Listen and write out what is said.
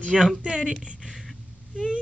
Jumped at it.